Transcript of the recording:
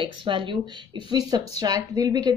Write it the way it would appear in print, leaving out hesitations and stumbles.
X value. If we subtract, we'll be getting